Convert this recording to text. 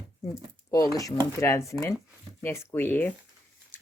Oğluşumun, prensimin Nesquik'i.